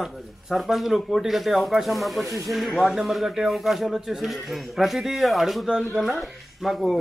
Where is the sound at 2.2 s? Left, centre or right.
Right.